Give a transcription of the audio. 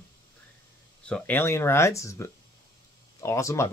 So Alien Rides is awesome.